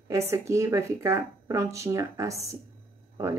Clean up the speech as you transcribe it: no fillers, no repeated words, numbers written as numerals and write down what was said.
Essa aqui vai ficar prontinha assim. Olha.